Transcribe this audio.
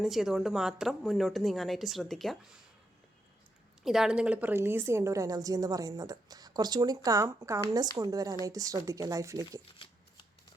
ചെയ്തുകൊണ്ട് മാത്രം മുന്നോട്ട് നീങ്ങാനായിട്ട് ശ്രദ്ധിക്കുക. ഇതാണ് നിങ്ങളിപ്പോൾ റിലീസ് ചെയ്യേണ്ട ഒരു എനർജി എന്ന് പറയുന്നത്. കുറച്ചും കൂടി കാംനെസ് കൊണ്ടുവരാനായിട്ട് ശ്രദ്ധിക്കുക ലൈഫിലേക്ക്.